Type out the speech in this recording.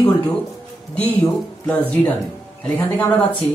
Equal to du plus dw। তাহলে এখান থেকে আমরা পাচ্ছি।